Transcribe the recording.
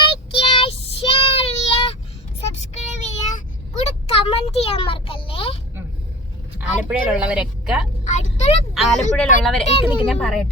Like ചെയ്യുക, share ചെയ്യുക, subscribe ചെയ്യുക, കൂടെ കമന്റ് ചെയ്യാൻ മറക്കല്ലേ. ആലപ്പുഴയിലുള്ളവരൊക്കെ, അടുത്തുള്ള ആലപ്പുഴയിലുള്ളവരെ എനിക്ക് ഞാൻ പറയട്ടെ.